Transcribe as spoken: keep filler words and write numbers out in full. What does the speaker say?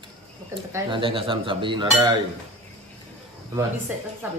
Makan tekai. Nadai ngasam sabi nadai. Bisa sabi.